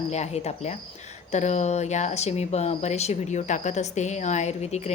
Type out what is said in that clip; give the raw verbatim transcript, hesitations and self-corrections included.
चांगल्या आहेत आपल्या. तर या असे मी ब बरेचसे व्हिडिओ टाकत असते आयुर्वेदिक.